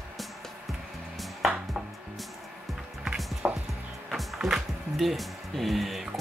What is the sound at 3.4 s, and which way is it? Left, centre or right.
Music, right.